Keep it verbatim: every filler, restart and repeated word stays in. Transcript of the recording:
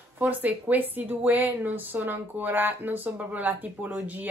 Forse questi due non sono ancora, non sono proprio la tipologia.